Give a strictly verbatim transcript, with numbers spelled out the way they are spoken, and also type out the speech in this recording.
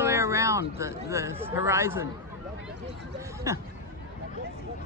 The way around the, the horizon.